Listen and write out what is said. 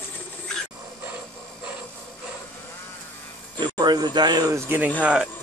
So far the dyno is getting hot.